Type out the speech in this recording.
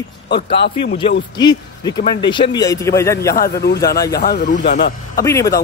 और काफ़ी मुझे उसकी रिकमेंडेशन भी आई थी कि भाईजान यहाँ ज़रूर जाना, यहाँ ज़रूर जाना। अभी नहीं बताऊँ।